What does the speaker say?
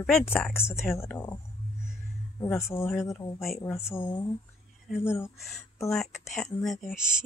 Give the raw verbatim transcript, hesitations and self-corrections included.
Red socks with her little ruffle, her little white ruffle, and her little black patent leather shoes.